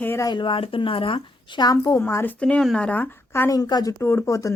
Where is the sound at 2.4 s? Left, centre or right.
Left.